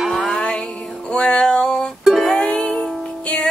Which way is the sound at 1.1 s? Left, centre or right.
Left.